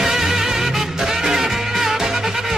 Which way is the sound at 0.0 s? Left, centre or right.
Centre.